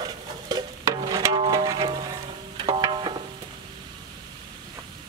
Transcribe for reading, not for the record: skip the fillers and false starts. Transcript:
(no speech)